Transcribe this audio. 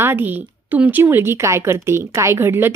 आधी तुमची मुलगी काय करते, काय घडलं?